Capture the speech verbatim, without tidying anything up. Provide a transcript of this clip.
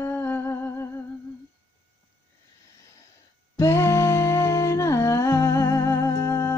Pena.